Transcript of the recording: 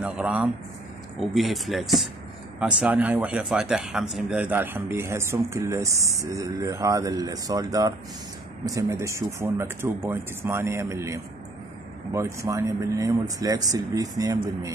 غرام وبيها flux. هسه أنا هاي وحده فاتحها مثل ما دا الحم بيها. سمك هذا ال solder مثل ما تشوفون مكتوب 0.8 مليم، 0.8 مليم، وال flux البي 2%.